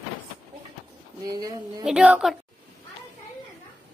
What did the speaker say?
Video কর।